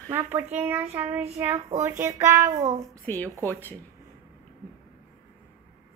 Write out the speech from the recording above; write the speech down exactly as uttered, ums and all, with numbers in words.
Mas porque não sabe ser de carro. Sim, o coche.